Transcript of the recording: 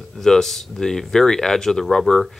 The very edge of the rubber.